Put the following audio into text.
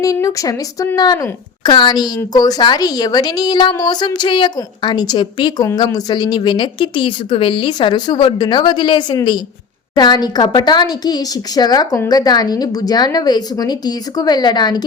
నిన్ను క్షమిస్తున్నాను. కానీ ఇంకోసారి ఎవరిని ఇలా మోసం చేయకు అని చెప్పి కొంగ ముసలిని వెనక్కి తీసుకువెళ్లి సరస్సు ఒడ్డున వదిలేసింది. దాని కపటానికి శిక్షగా కొంగ దానిని భుజాన వేసుకుని తీసుకువెళ్ళడానికి.